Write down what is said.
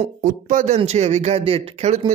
ઉત્પાદન છે વીઘા દીઠ ખેડૂત.